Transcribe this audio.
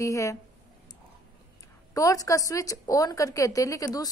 है। टॉर्च का switch on करके हथेली के दूसरे।